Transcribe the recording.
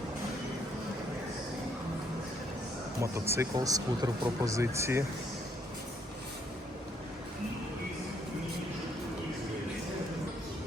Мотоцикл, скутер в пропозиції.